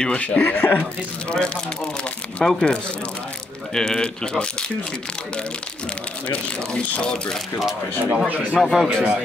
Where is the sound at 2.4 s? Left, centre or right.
Centre.